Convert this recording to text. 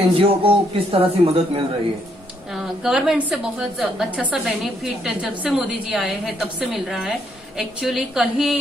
NGO को किस तरह से मदद मिल रही है? गवर्नमेंट से बहुत अच्छा सा बेनिफिट जब से मोदी जी आए हैं तब से मिल रहा है। एक्चुअली कल ही।